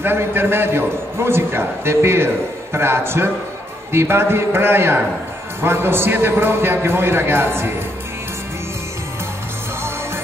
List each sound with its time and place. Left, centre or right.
0.0 s a man's voice: right